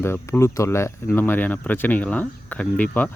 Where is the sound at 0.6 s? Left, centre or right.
Left.